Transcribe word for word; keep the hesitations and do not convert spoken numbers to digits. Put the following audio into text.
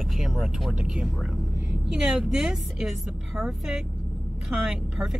Camera toward the campground. You know, this is the perfect kind, perfect.